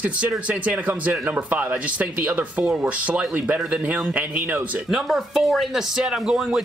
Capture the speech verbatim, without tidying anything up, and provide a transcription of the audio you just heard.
considered, Santana comes in at number five. I just think the other four were slightly better than him, and he knows it. Number four in the set, I'm going with